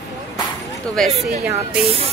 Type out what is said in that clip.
तो वैसे यहाँ पे।